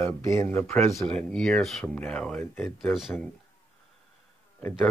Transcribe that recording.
being the president years from now. It doesn't.